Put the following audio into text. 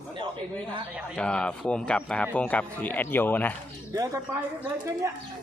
ก็ผู้กำกับนะครับผู้กำกับคือแอดโยนะ เดินกันไปเดินแค่เนี้ย